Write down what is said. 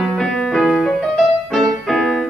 (no speech)